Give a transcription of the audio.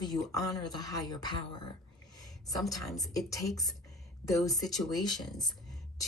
You honor the higher power. Sometimes it takes those situations.